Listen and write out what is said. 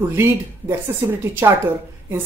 To lead the Accessibility Charter in